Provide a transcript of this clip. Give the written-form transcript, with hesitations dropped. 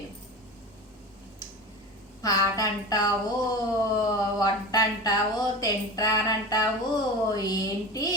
పాట అంటావు, వంట అంటావు, తింటానంటావు, ఏంటి?